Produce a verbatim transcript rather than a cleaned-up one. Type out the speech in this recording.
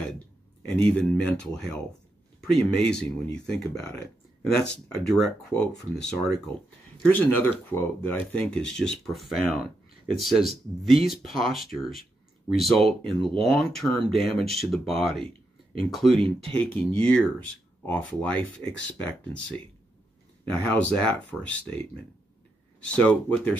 And even mental health. Pretty amazing when you think about it. And that's a direct quote from this article. Here's another quote that I think is just profound. It says, these postures result in long-term damage to the body, including taking years off life expectancy. Now, how's that for a statement? So what they're